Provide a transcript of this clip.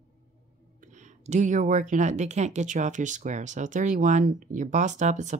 Do your work. You're not, they can't get you off your square. So 31, you're bossed up. It's a